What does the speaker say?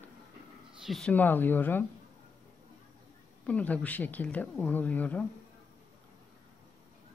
Süsümü alıyorum. Bunu da bu şekilde uğurluyorum.